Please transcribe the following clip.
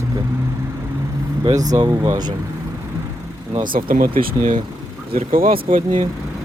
Без зауважень. У нас автоматичні зеркала складні.